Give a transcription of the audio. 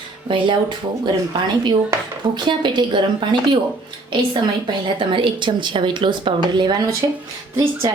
વહેલા ઉઠવો, ગરમ પાણી પીવો, ભૂખ્યા પેટે ગરમ પાણી પીવો. એ સમય પહેલાં તમારે એક ચમચી આ weight loss powder લેવાનો છે. 30.